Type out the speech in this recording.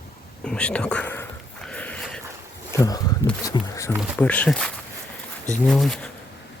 Ось так. Так, ну це ми саме перше зняли.